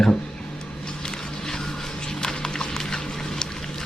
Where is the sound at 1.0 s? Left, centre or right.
Centre.